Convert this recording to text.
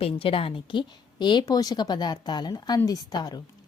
పెంచడానికి ఏ పోషక పదార్థాలను అందిస్తారు?